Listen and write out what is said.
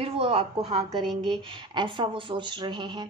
वो आपको हाँ करेंगे, ऐसा वो सोच रहे हैं।